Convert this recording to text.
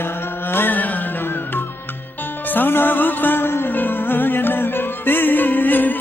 နော် ဆောင်းတော်ဘူးပန်းရနံသင်။